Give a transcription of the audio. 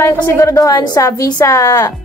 Kasiguraduhan sa visa.